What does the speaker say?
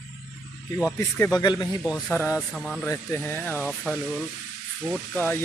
कि ऑफिस के बगल में ही बहुत सारा सामान रहते हैं, फल वल फ्रूट का।